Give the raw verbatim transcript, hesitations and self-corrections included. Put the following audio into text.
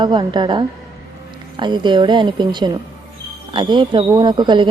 అంటాడా? అది దేవుడే అనిపించెను. అదే ప్రభువునకు కలిగిన.